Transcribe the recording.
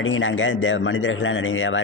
நடுங்கினாங்க, இந்த மனிதர்கள்லாம் நடுங்கி.